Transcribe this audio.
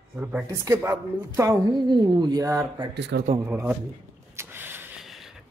चलो प्रैक्टिस के बाद मिलता हूँ यार, प्रैक्टिस करता हूँ थोड़ा और भी।